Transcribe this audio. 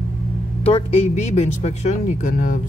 Torque AB by inspection, you can have